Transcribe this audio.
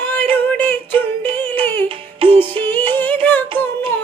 ചുണ്ടിലെ നിശീത.